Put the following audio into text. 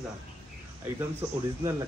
एकदम से ओरिजिनल।